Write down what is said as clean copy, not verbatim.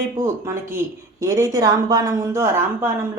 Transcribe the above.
వైపు మనకి ఏదైతే రామబాణం ఉందో ఆ రామబాణంలో.